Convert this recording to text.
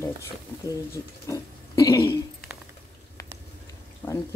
KG. 1.